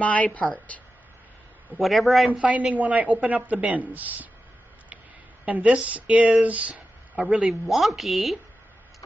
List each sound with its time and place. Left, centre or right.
0.0 s a woman's voice: centre
1.8 s speech: centre
2.4 s a woman's voice: centre
5.4 s speech: centre
7.6 s speech: centre